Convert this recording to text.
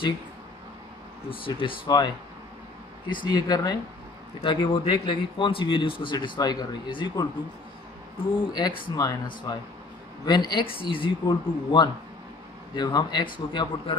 Check to satisfy किस लिए कर रहे हैं कि ताकि वो देख लगे कौन सी वैल्यू उसको सेटिस्फाई कर रही है, is equal to 2x minus 5 when x is equal to 1। जब हम x को क्या पुट कर